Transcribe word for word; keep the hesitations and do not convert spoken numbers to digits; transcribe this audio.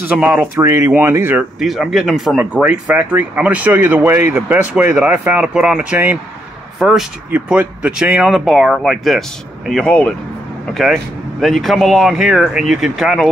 This is a Model three eighty-one. These are these I'm getting them from a great factory. I'm gonna show you the way, the best way that I found to put on the chain. First, you put the chain on the bar like this, and you hold it, okay? Then you come along here and you can kind of